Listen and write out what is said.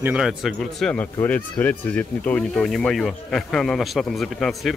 Мне нравятся огурцы, она ковыряется, ковыряется, здесь не то, не то, не мое. Она нашла там за 15 лир.